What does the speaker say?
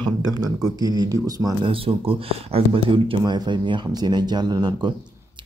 Xam def nañ ko kii nii di Ousmane Sonko ak Bassirou Diomaye Faye mi nga xam si ne jàll nañ ko.